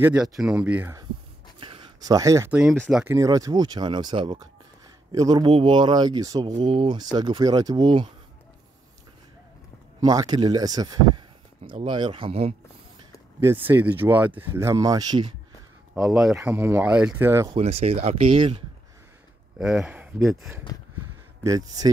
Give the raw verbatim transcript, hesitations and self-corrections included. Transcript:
قد يعتنون بيها. صحيح طين بس لكن يرتبوه كانوا سابقا، يضربوه بورق، يصبغوه، السقف يرتبوه. مع كل الأسف الله يرحمهم. بيت سيد جواد الهماشي الله يرحمهم وعائلته، أخونا سيد عقيل، آه بيت بيت سيد.